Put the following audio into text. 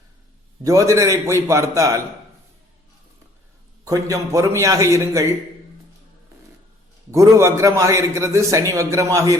ஜோதிடரை போய் பார்த்தால் கொஞ்சம் பொறுமையாக இருங்கள், குரு வக்ரமாக இருக்கிறது, சனி வக்ரமாக.